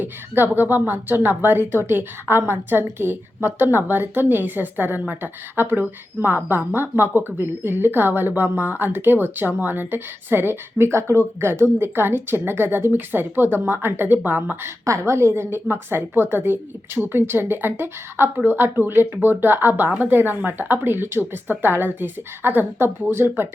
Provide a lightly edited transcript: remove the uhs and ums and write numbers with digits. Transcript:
గబగబా మంచం నవ్వారితోటి ఆ మంచానికి మొత్తం నవ్వారితో నేసేస్తారనమాట. అప్పుడు మా బామ్మ మాకు ఒక ఇల్లు కావాలి బామ్మ, అందుకే వచ్చాము అని అంటే, సరే మీకు అక్కడ ఒక గది ఉంది కానీ చిన్న గది, అది మీకు సరిపోదమ్మా అంటది బామ్మ. పర్వాలేదండి మాకు సరిపోతుంది చూపించండి అంటే అప్పుడు ఆ to let board ఆ బామ్మదేనమాట. అప్పుడు ఇల్లు చూపిస్తా తాళాలు తీసి, అదంతా బూజులు పట్టి.